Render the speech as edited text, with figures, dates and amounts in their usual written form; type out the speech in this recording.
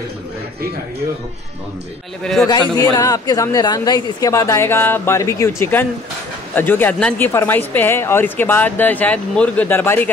तो गाइस ये रहा आपके सामने रान राइस, इसके बाद आएगा बारबेक्यू चिकन जो कि अदनान की फरमाइश पे है, और इसके बाद शायद मुर्ग दरबारी।